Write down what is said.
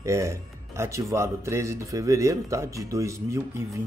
Ativado 13 de fevereiro, tá? De 2020.